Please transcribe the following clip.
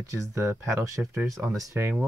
Which is the paddle shifters on the steering wheel.